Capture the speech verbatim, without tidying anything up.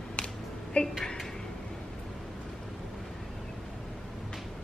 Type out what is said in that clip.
Hey.